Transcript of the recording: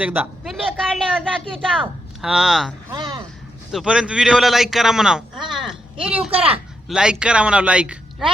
एकदा. पिल्ले काढल्यावर दाखविताव. हा. हा. तोपर्यंत व्हिडिओला लाईक करा म्हणाव. हा, हिरीव करा. लाईक करा म्हणाव, लाईक.